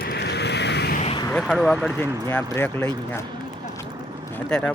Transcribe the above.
દેખાડું આગળ જઈને જ્યાં બ્રેક લઈ ત્યાં. અત્યારે.